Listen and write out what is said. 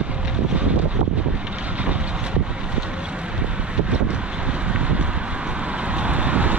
(no speech)